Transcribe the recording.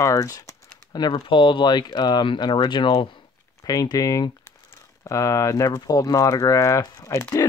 Cards. I never pulled like an original painting. Never pulled an autograph. I did.